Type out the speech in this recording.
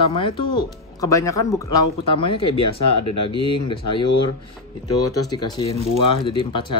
Utamanya tuh kebanyakan lauk utamanya kayak biasa, ada daging, ada sayur, itu terus dikasihin buah, jadi 4 sehat.